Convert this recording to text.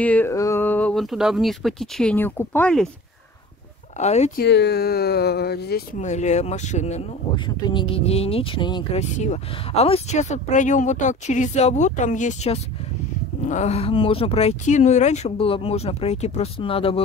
Вон туда вниз по течению купались, а эти здесь мыли машины. Ну, в общем-то, не гигиенично, некрасиво. А мы сейчас вот пройдем вот так через завод. Там есть сейчас, можно пройти. Ну и раньше было можно пройти, просто надо было.